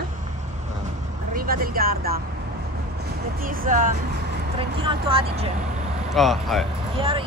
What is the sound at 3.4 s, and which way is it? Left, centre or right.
Speech, right.